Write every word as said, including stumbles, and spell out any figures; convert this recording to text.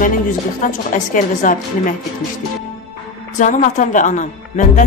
Düşmənin yüz qırxdan çox əsgər və zabitini məhv etmişdir. Canım atam və anam, məndən.